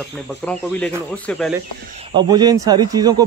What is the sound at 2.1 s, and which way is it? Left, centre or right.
Speech, centre.